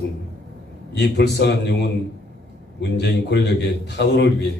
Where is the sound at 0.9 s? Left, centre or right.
Left.